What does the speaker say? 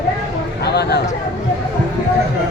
आवाज आवाज.